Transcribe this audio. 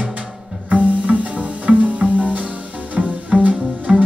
(no speech)